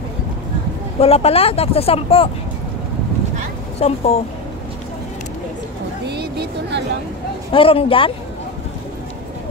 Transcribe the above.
Wala pala, sa 10. 10. Dito na lang. Meron dyan?